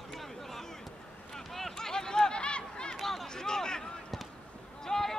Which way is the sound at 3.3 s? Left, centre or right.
Left.